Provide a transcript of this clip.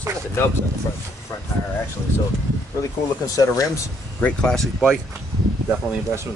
Still got the nubs on the front tire actually. So really cool looking set of rims. Great classic bike. Definitely investment.